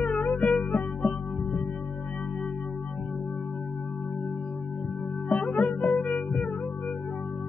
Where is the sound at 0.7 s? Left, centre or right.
Centre.